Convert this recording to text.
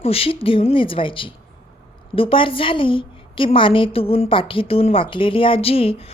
कुशीत घेऊन निजवायची. दुपार झाली की मानेतून पाठीतून वाकलेली आजी.